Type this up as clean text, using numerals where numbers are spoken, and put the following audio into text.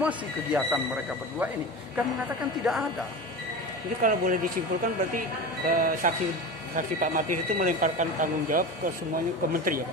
Kegiatan mereka berdua ini kan mengatakan tidak ada. Jadi kalau boleh disimpulkan berarti saksi Pak Matius itu melemparkan tanggung jawab ke semuanya ke menteri ya Pak?